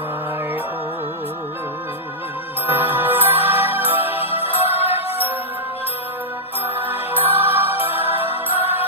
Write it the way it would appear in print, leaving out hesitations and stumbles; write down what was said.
My own.